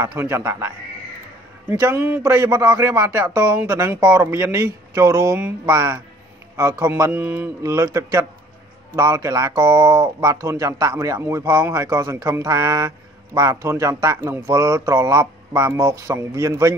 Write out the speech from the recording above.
ធុនចន្ទៈដែរ។ អញ្ចឹងប្រិយមិត្តអរគ្នា បាទ តាក់ទងទៅនឹងព័ត៌មាននេះ ចូលរួមបាទ ខមមិនលើកទឹកចិត្តដល់កីឡាករបាទធុនចន្ទៈម្នាក់មួយផង ហើយក៏សង្ឃឹមថាបាទធុនចន្ទៈនឹងវិលត្រឡប់បាទមកសង្វៀនវិញ។